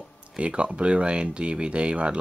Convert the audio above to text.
You've got Blu-ray and DVD. You've had